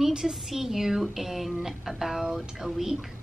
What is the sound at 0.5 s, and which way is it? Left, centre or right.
A woman's voice, centre.